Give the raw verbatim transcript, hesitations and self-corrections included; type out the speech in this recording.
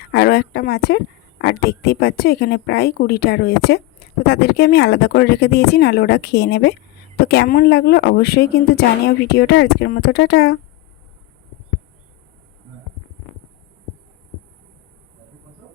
আরও একটা মাছের। আর দেখতেই পাচ্ছ এখানে প্রায় কুড়িটা রয়েছে। তো তাদেরকে আমি আলাদা করে রেখে দিয়েছি, নাহলে ওরা খেয়ে নেবে। তো কেমন লাগলো অবশ্যই কিন্তু জানিও ভিডিওটা। আজকের মতো টাটা।